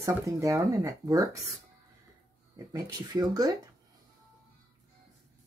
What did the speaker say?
Something down and it works. It makes you feel good.